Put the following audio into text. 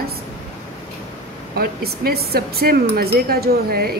और इसमें सबसे मज़े का जो है।